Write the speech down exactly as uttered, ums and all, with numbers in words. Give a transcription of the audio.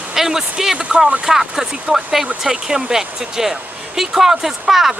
And was scared to call the cops because he thought they would take him back to jail. He called his father.